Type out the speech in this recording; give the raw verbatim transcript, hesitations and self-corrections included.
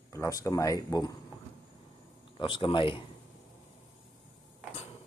Palaos gamay, boom. Palaos gamay.